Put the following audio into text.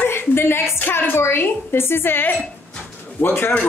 The next category, this is it. What category?